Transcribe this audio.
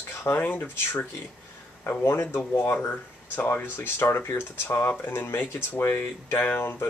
Kind of tricky. I wanted the water to obviously start up here at the top and then make its way down, but